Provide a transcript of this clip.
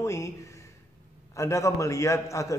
Anda akan melihat agak